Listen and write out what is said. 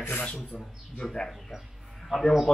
Che è una soluzione geotermica. Abbiamo poi